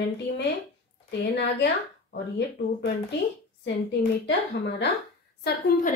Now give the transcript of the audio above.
20 में 10 आ गया और ये 220 सेंटीमीटर हमारा सर्कमफरेंस।